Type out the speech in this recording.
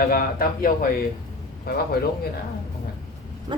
แล้วก็ตำเอียวข่อยว่าข่อยลงอยู่นะ มัน